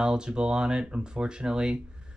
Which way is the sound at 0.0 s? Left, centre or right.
Right.